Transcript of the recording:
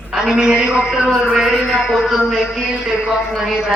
आणि मी हेलिकॉप्टरवर वेळेला पोहोचून देखील टेक ऑफ नाही झाला.